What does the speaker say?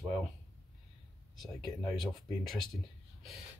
Well. So getting those off would be interesting.